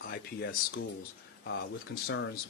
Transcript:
IPS schools with concerns.